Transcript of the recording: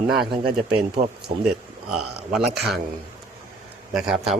นาคท่านก็จะเป็นพวกสมเด็จ วัดระฆัง นะครับถาม